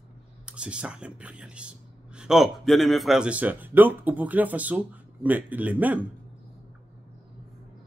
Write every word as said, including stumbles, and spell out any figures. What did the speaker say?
C'est ça l'impérialisme. Oh, bien-aimés frères et sœurs. Donc, au Burkina Faso, mais les mêmes.